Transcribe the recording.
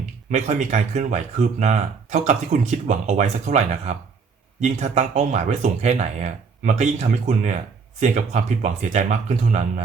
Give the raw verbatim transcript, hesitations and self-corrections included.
ไม่ค่อยมีการเคลื่อนไหวคืบหน้า เท่ากับที่คุณคิดหวังเอาไว้สักเท่าไหร่นะครับ ยิ่งถ้าตั้งเป้าหมายไว้สูงแค่ไหนอ่ะมันก็ยิ่งทำให้คุณเนี่ยเสี่ยงกับความผิดหวังเสียใจมากขึ้นเท่านั้นนะ